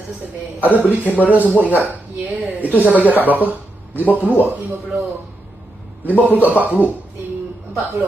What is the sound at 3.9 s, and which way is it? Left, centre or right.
Speech, left.